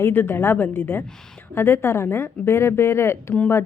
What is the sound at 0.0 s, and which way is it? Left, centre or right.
A woman's voice, left.